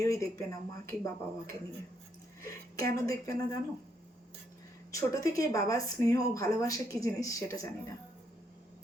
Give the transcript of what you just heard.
দেখবে না মা কি বা বাবাকে নিয়ে। কেন দেখবে না জানো? ছোট থেকে বাবার স্নেহ ও ভালোবাসা কী জিনিস সেটা জানি না।